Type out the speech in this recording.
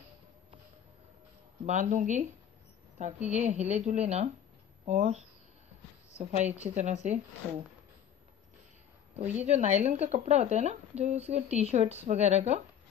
बांध दूँगी ताकि ये हिले जुले ना और सफाई अच्छी तरह से हो। तो ये जो नायलॉन का कपड़ा होता है ना, जो उसके टी शर्ट्स वगैरह का,